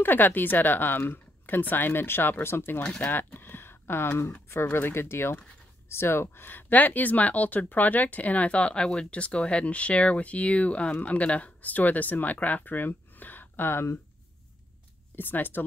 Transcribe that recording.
I got these at a consignment shop or something like that for a really good deal. So that is my altered project, and I thought I would just go ahead and share with you. I'm going to store this in my craft room. It's nice to